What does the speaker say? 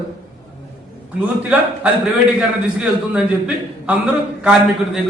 పూర్తిగా అది ప్రైవేటీకరణ దిశగా వెళ్తుందని చెప్పి అందరూ కార్మికుడి దగ్గర.